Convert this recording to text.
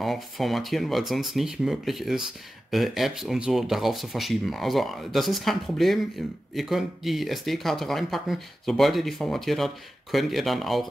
Auch formatieren, weil es sonst nicht möglich ist, Apps und so darauf zu verschieben. Also das ist kein Problem. Ihr könnt die SD-Karte reinpacken. Sobald ihr die formatiert habt, könnt ihr dann auch